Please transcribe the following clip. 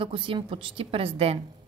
Да косим почти през ден.